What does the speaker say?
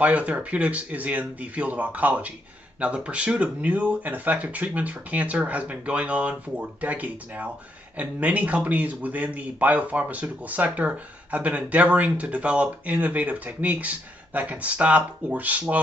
Biotherapeutics is in the field of oncology. Now, the pursuit of new and effective treatments for cancer has been going on for decades now, and many companies within the biopharmaceutical sector have been endeavoring to develop innovative techniques that can stop or slow